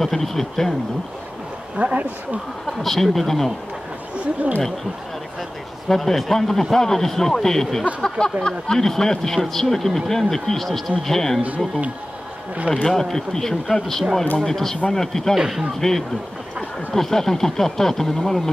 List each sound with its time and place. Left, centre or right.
0.0 s speech: centre
1.8 s speech: right
2.6 s speech: centre
4.2 s speech: right
5.9 s speech: centre
12.7 s speech: right
13.1 s speech: centre
15.3 s speech: centre
15.8 s speech: centre